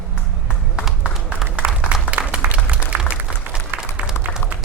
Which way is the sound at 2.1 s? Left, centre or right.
Centre.